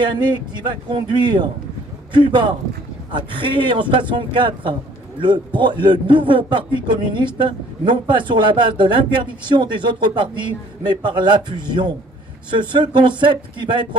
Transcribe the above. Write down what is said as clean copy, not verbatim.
Année qui va conduire Cuba à créer en 1964 le nouveau parti communiste, non pas sur la base de l'interdiction des autres partis, mais par la fusion. C'est ce concept qui va être